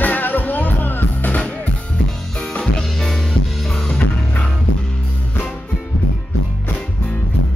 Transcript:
Had a woman.